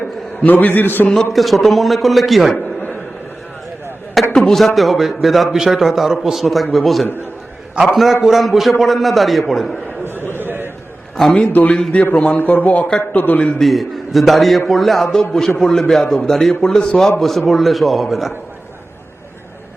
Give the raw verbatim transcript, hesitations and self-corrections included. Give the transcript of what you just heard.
নবীজির সুন্নতকে ছোট মনে করলে কি হয়? একটু বুঝাতে হবে, বেদাত বিষয়টা হয়তো আরো প্রশ্ন থাকবে, বোঝেন। আপনারা কোরআন বসে পড়েন না দাঁড়িয়ে পড়েন? আমি দলিল দিয়ে প্রমাণ করব, অকাট্য দলিল দিয়ে, যে দাঁড়িয়ে পড়লে আদব, বসে পড়লে বেআদব, দাঁড়িয়ে পড়লে সোয়াব, বসে পড়লে সোয়াব হবে না।